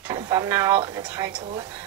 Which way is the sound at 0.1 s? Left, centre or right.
Centre.